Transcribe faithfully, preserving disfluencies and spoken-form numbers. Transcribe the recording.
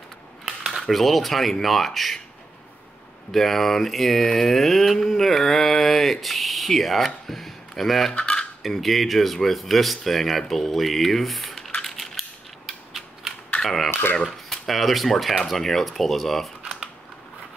There's a little tiny notch down in right here, and that engages with this thing, I believe. I don't know, whatever. Uh, there's some more tabs on here. Let's pull those off.